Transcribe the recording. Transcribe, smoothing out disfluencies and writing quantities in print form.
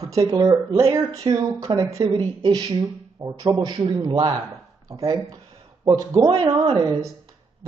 Particular layer 2 connectivity issue or troubleshooting lab. Okay, what's going on is